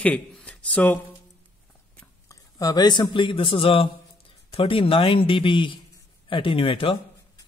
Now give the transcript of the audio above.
Okay, so very simply, this is a 39 dB attenuator.